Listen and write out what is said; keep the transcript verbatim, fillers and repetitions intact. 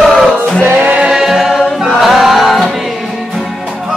Stand by me.